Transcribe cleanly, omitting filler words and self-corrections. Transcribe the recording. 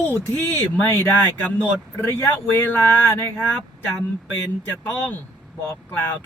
ที่ไม่ได้กำหนดระยะเวลานะครับจำเป็นจะต้องบอกกล่าว